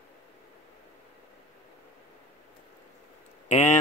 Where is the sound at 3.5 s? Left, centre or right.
Left.